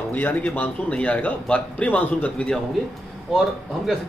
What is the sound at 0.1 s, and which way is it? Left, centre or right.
Speech, left.